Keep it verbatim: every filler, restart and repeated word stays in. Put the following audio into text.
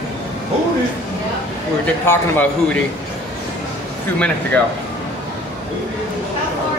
Hootie. We were just talking about Hootie a few minutes ago.